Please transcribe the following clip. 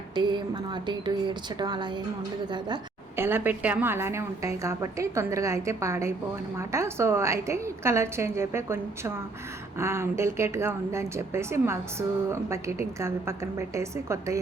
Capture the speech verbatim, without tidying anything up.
మనం అటు ఇటు ఏడ్చడం అలా ఏమి ఉండదు కదా. ఎలా పెట్టామో అలానే ఉంటాయి కాబట్టి తొందరగా అయితే పాడైపోవు అనమాట. సో అయితే కలర్ చేంజ్ అయిపోయి కొంచెం డెలికేట్గా ఉందని చెప్పేసి మగ్స్, బకెట్ ఇంకా అవి పక్కన పెట్టేసి కొత్త.